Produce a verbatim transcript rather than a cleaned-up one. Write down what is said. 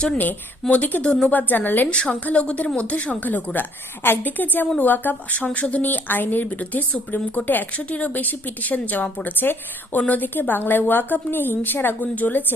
জন্য মোদীকে ধন্যবাদ জানালেন সংখ্যালঘুদের মধ্যে সংখ্যালঘুরা। একদিকে যেমন ওয়াকফ সংশোধনী আইনের বিরুদ্ধে সুপ্রিম কোর্টে একশোটিরও বেশি পিটিশন জমা পড়েছে, অন্যদিকে বাংলায় ওয়াকফ নিয়ে হিংসার আগুন জ্বলেছে।